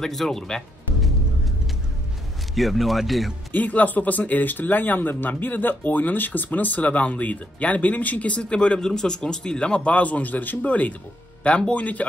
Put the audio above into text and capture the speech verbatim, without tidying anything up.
Da güzel olur be. You have no idea. İlk Last of Us'ın eleştirilen yanlarından biri de oynanış kısmının sıradanlığıydı. Yani benim için kesinlikle böyle bir durum söz konusu değildi ama bazı oyuncular için böyleydi bu. Ben bu oyundaki